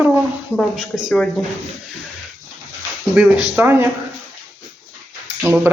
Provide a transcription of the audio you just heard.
Бабушка сьогодні в білих штанях.